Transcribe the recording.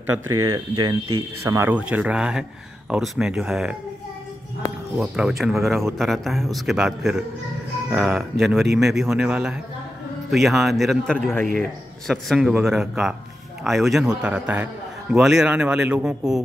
दत्तात्रेय जयंती समारोह चल रहा है और उसमें जो है वह प्रवचन वगैरह होता रहता है। उसके बाद फिर जनवरी में भी होने वाला है। तो यहाँ निरंतर जो है ये सत्संग वगैरह का आयोजन होता रहता है। ग्वालियर आने वाले लोगों को।